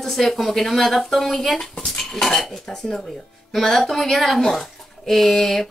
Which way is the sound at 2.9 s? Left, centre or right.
Centre.